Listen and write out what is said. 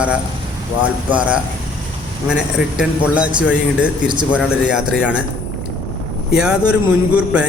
വാൽപ്പാറ, അങ്ങനെ റിട്ടേൺ പൊള്ളാച്ചി വഴി ഇങ്ങോട്ട് തിരിച്ചു പോരാനുള്ളൊരു യാത്രയിലാണ്. യാതൊരു മുൻകൂർ പ്ലാൻ.